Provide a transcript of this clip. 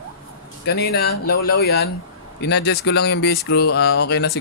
Kanina, lawlaw yan. In-adjust ko lang yung base screw. Okay na siguro.